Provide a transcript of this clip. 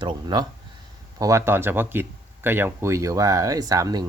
รงๆเนาะ เพราะว่าตอนเฉพาะกิจก็ยังคุยอยู่ว่าเอ้ย31